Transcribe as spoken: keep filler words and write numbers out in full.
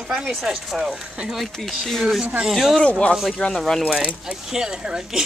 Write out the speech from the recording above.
Find me size twelve. I like these shoes. Do a little walk like you're on the runway. I can't, they hurt my feet.